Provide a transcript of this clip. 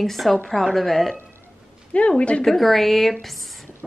So proud of it. Yeah, we did the grapes.